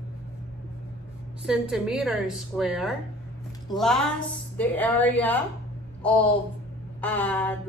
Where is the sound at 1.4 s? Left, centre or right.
Centre.